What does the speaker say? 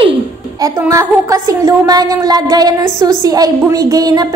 Eto nga ho kasing luma niyang lagayan ng susi ay bumigay na.